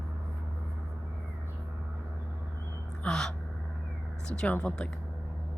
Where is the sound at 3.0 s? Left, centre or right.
Centre.